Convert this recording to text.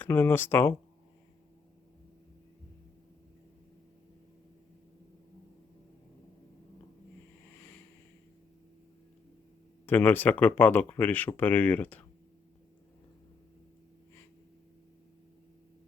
Не настав. Ти на всяк випадок вирішив перевірити.